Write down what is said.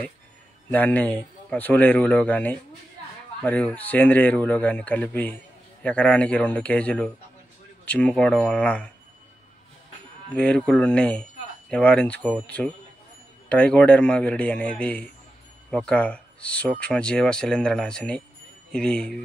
దాన్ని పశువుల ఎరువులో కానీ మరియు సేంద్రియ ఎరువులో కానీ కలిపి ఎకరానికి 2 కేజీలు చిమ్ముకోవడం వలన వేరుకుళ్ళుని నివారించుకోవచ్చు. ట్రైకోడెర్మా విరిడి అనేది ఒక సూక్ష్మజీవ శిలీంద్రనాశిని. ఇది.